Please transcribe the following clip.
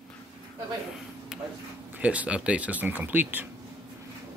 Wait, wait, wait. Hits the update system complete.